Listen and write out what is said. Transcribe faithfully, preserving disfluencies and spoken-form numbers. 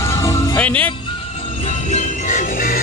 Hey, Nick.